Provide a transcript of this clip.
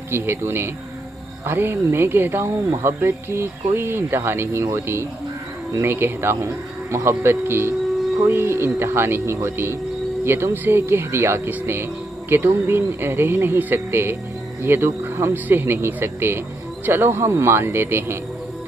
की है तूने। अरे मैं कहता हूँ मोहब्बत की कोई इंतहा नहीं होती, मैं कहता हूँ मोहब्बत की कोई इंतहा नहीं होती। ये तुमसे कह दिया किसने कि तुम बिन रह नहीं सकते, ये दुख हम सह नहीं सकते। चलो हम मान लेते हैं।